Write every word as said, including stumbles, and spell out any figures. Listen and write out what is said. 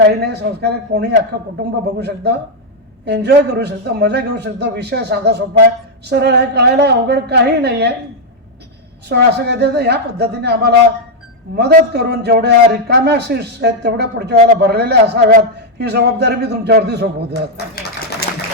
काही नाही. संस्कार कोणी अख्खं कुटुंब बघू शकतं, एन्जॉय करू शकतं, मजा घेऊ शकतं. विषय साधा सोपा आहे, सरळ आहे, कळायला अवघड काही नाही आहे. सो असं काही तर ह्या पद्धतीने आम्हाला मदत करून जेवढ्या रिकाम्या सीट्स आहेत तेवढ्या पुढच्या वेळेला भरलेल्या असाव्यात, ही जबाबदारी मी तुमच्यावरती सोपवतो.